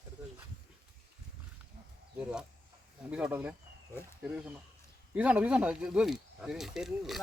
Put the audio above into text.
Piece auto അതിലെ ചെറിയ പീസുണ്ടോ? പീസുണ്ടോ? പീസുണ്ടോ? ഇത് മതി. ചെറിയ.